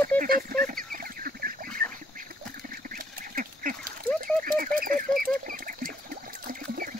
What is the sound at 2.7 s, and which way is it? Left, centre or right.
Duck, right.